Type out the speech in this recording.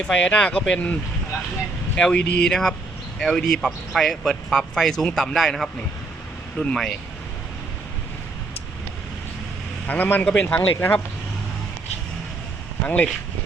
ไฟหน้าก็เป็น LED นะครับ LED ปรับไฟเปิดปรับไฟสูงต่ำได้นะครับนี่ รุ่นใหม่ ถังน้ำมันก็เป็นถังเหล็กนะครับ ถังเหล็ก